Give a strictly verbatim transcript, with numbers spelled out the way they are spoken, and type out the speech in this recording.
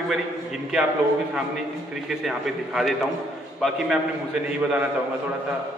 एक बार गिन के आप लोगों के सामने इस तरीके से यहाँ पे दिखा देता हूँ। बाकी मैं अपने मुँह से नहीं बताना चाहूँगा, थोड़ा सा।